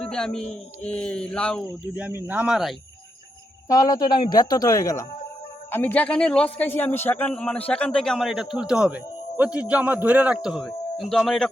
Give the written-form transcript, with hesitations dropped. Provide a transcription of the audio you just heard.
যদি আমি এই লাউ যদি আমি না মারাই তাহলে তো এটা আমি ব্যর্থ হয়ে গেলাম। আমি যেখানে লস খাইছি আমি সেখান থেকে আমার এটা তুলতে হবে, ঐতিহ্য আমার ধরে রাখতে হবে। কিন্তু আমার এটা।